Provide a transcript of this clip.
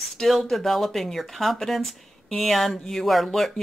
Still developing your confidence, and you are